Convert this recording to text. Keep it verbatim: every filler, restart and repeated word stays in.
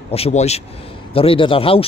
Or she was. They raided her house.